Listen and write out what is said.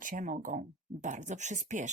Mogą bardzo przyspieszyć.